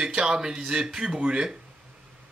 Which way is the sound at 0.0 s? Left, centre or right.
Right.